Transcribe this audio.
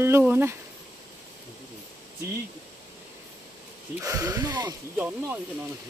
Luôn nè. Chỉ nó chỉ gió nó cái nó.